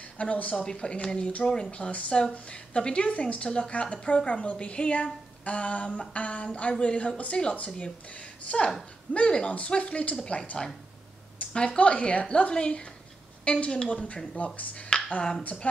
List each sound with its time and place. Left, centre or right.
0.2 s speech: left
0.7 s speech: left
1.5 s speech: centre
1.8 s speech: left
3.4 s speech: centre
14.0 s speech: left